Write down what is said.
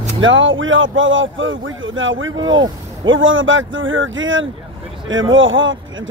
No, we all brought all food. We're running back through here again, and we'll honk.